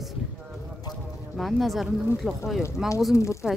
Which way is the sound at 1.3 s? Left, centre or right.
Centre.